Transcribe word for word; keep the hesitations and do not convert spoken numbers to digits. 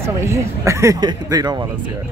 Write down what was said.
To leave. They don't want us here.